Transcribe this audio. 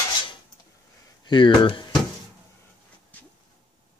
here.